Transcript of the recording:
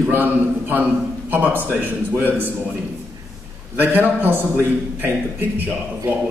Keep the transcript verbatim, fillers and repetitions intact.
Run the pun pop-up stations were this morning, they cannot possibly paint the picture of what